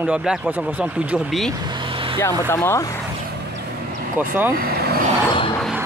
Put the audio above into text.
12007B. Yang pertama kosong.